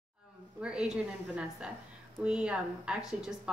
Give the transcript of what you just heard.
We're Adrian and Vanessa. We actually just bought.